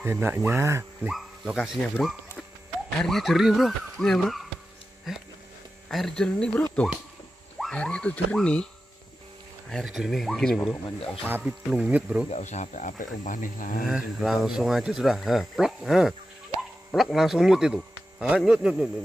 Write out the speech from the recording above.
Enaknya. Nih lokasinya bro. Airnya jernih bro. Ini ya bro. Air jernih bro tuh. Airnya tuh jernih. Air jernih begini bro. Tapi plungnyut bro. Nggak usah apik-apik umpane lah. Langsung aja sudah. Plek. Plek langsung nyut itu. Nyut nyut nyut.